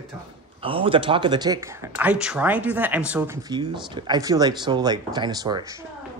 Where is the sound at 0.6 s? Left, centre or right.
Centre.